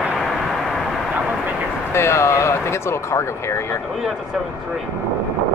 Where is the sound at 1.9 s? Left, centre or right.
Left.